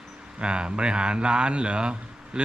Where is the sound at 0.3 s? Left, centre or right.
Right.